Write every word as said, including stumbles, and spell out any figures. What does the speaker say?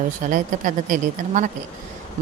విషయాలు అయితే పెద్ద తెలియదు మనకి.